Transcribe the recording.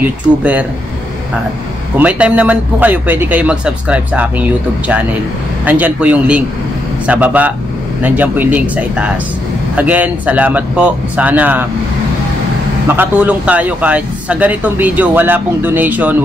YouTuber. At kung may time naman po kayo, pwede kayo mag-subscribe sa aking YouTube channel. Andyan po yung link sa baba, nandyan po yung link sa itaas. Again, salamat po. Sana makatulong tayo kahit sa ganitong video, wala pong donation.